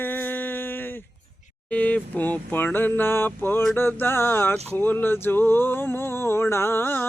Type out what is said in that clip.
પોપણના પડદા ખોલજો મોણા.